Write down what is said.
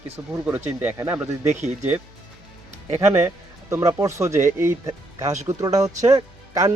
কিছু ভুল করে চিনতে এখানে আমরা যদি দেখি যে এখানে তোমরা পড়ছো যে এই ঘাসগোত্রটা হচ্ছে।